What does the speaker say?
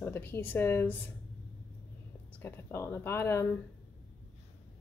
Some of the pieces. It's got the felt on the bottom.